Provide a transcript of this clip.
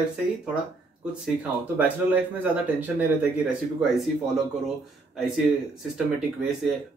से ही थोड़ा कुछ सीखा हूँ। तो बैचलर लाइफ में ज़्यादा टेंशन नहीं रहता कि रेसिपी को ऐसी फॉलो करो, ऐसी सिस्टमेटिक वे से।